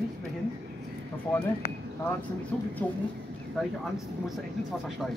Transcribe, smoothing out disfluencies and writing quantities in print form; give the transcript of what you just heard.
Nicht mehr hin, da vorne. Da hat es nämlich so gezogen, da hatte ich Angst, ich musste echt ins Wasser steigen.